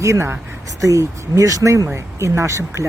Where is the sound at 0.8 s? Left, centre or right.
Right.